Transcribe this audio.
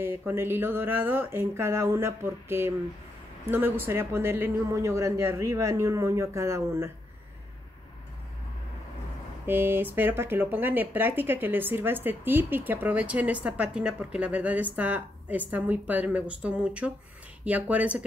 Con el hilo dorado en cada una, porque no me gustaría ponerle ni un moño grande arriba ni un moño a cada una. Espero para que lo pongan en práctica, que les sirva este tip y que aprovechen esta pátina, porque la verdad está muy padre, me gustó mucho. Y acuérdense que